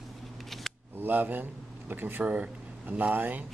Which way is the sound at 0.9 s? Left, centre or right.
Right.